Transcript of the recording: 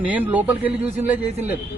నేను లోపలికి వెళ్ళి చూసిందిలే చేసింది లేదు.